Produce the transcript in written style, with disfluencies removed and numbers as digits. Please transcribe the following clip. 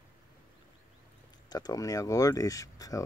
Tehát Omnia Gold és.